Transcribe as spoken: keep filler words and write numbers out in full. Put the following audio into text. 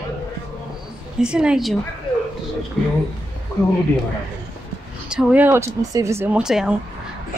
Isi Nigel. Kweurudie vanhu. Tauya kuti musevhise mota yangu.